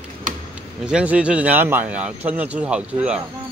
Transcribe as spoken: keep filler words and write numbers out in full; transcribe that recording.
你先吃一次，人家买啊，真的吃好吃啊。